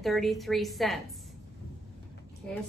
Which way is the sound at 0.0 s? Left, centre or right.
Centre.